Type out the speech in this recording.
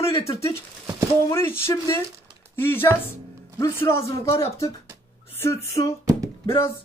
Getirdik. Tohumunu şimdi yiyeceğiz. Bir sürü hazırlıklar yaptık. Süt, su, biraz.